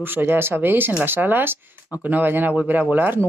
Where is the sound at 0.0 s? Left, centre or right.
Right.